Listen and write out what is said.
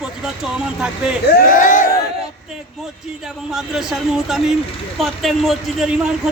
প্রতিবাদ চলমান থাকবে। প্রত্যেক মসজিদ এবং মাদ্রাসার মুহতামিম, প্রত্যেক মসজিদের ইমাম।